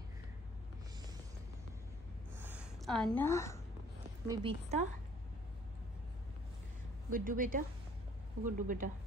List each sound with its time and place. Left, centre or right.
2.3 s a sound: centre
4.3 s a woman's voice: centre
7.1 s a woman's voice: right